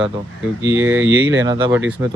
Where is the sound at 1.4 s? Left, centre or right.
Centre.